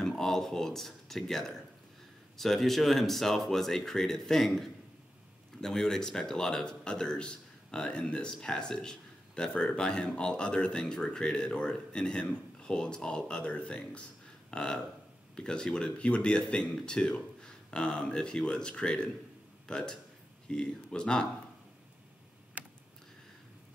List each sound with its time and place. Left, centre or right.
0.0 s a man's voice: centre
14.5 s a sound: centre
15.3 s a man's voice: centre
22.6 s computer keyboard: right